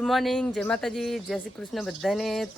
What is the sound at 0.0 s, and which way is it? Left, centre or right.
Speech, centre.